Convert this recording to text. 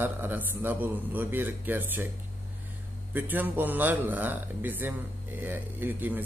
Arasında bulunduğu bir gerçek. Bütün bunlarla bizim ilgimizi